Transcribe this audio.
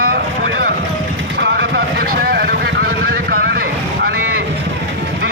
पूजन स्वागताध्यक्ष ॲडव्होकेट रवींद्रजी कानडे आणि.